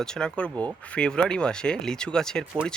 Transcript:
আলোচনা করব ফেব্রুয়ারি মাসে লিচু গাছের।